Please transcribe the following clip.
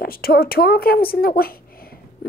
Gosh, Torracat was in the way.